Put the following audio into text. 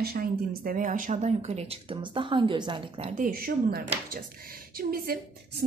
Aşağı indiğimizde veya aşağıdan yukarıya çıktığımızda hangi özellikler değişiyor, bunlara bakacağız. Şimdi bizim